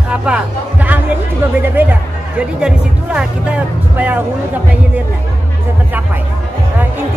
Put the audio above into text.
Apa keahliannya juga beda-beda. Jadi dari situlah kita supaya hulu sampai hilirnya bisa tercapai. Inti.